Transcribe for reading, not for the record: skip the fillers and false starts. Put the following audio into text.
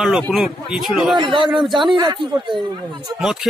মারলো? কোনো ই ছিল? রাগ না, আমি জানি না কি করতে। মদ খেয়ে।